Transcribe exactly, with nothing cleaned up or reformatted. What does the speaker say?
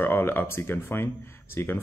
All the apps you can find. So you can